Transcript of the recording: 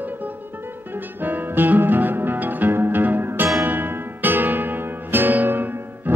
(no speech)